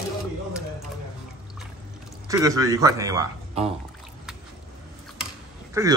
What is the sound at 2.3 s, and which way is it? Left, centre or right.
Speech, centre.